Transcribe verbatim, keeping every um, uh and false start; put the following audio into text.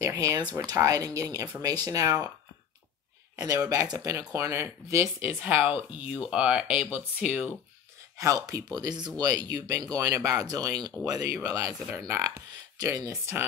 Their hands were tied in getting information out, and they were backed up in a corner. This is how you are able to help people. This is what you've been going about doing, whether you realize it or not, during this time.